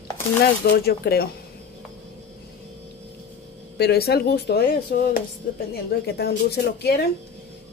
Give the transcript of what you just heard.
Unas dos yo creo. Pero es al gusto, ¿eh? Eso es dependiendo de qué tan dulce lo quieran.